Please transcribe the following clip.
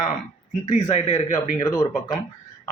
Increase ஆகிட்டே இருக்குது அப்படிங்கிறது ஒரு பக்கம்.